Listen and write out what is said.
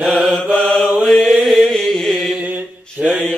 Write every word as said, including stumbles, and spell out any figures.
نبوي. شيخ.